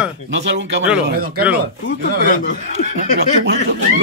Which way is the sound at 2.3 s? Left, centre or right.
Left.